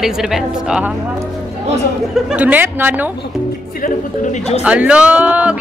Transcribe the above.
Weddings and events. Aha. Tunet nga no? Sila na po ni Joseph. Alo.